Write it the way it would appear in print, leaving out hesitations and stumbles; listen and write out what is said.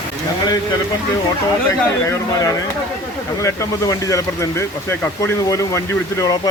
ഞങ്ങൾ ചിലപ്പുറത്ത് auto taxi ഡ്രൈവർമാരാണ്. ഞങ്ങൾ 8-9 വണ്ടി ചിലപ്പുറത്തുണ്ട്. പക്ഷേ കക്കോടിന്ന് പോലും വണ്ടി വിളിച്ചിട്ട്.